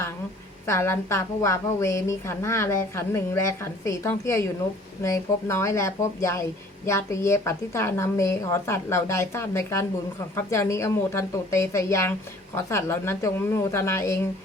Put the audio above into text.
Sarantā bhavābhave. มีขันธ์ห้าและขันธ์หนึ่งและขันธ์สี่ท่องเที่ยวอยู่ในภพน้อยและภพใหญ่ Ñātiye pattidānaṃ me. ขอสัตว์เหล่าใดทราบในการบุญของข้าพเจ้านี้ Anumodantu te sayaṃ. ขอสัตว์เหล่านั้นจงอนุโมทนาเอง